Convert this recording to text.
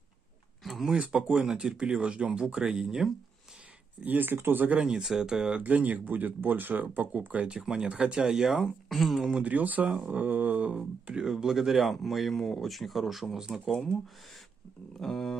Мы спокойно, терпеливо ждем в Украине. Если кто за границей, это для них будет больше покупка этих монет. Хотя я умудрился, благодаря моему очень хорошему знакомому,